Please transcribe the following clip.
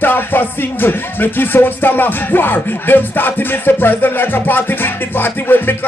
Off a single, make it sound stammer. War, them starting me surprise them like a party with the party when me.